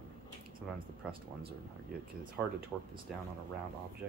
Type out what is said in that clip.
Sometimes the pressed ones are good because it's hard to torque this down on a round object.